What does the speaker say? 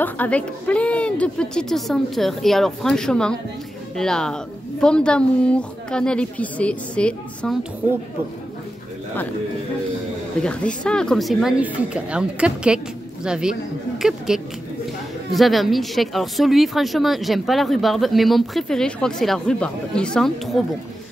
Avec plein de petites senteurs. Et alors franchement, la pomme d'amour, cannelle épicée, c'est sent trop bon. Voilà. Regardez ça, comme c'est magnifique. Un cupcake, vous avez un cupcake. Vous avez un milkshake. Alors celui, franchement, j'aime pas la rhubarbe, mais mon préféré, je crois que c'est la rhubarbe. Il sent trop bon.